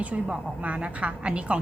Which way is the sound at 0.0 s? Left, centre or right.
Right.